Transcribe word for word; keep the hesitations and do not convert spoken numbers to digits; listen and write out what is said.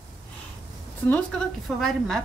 Så nå skal dere få være med.